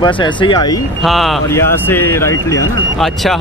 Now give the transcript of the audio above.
बस ऐसे ही आई। हाँ। और यहाँ से राइट लिया ना। अच्छा।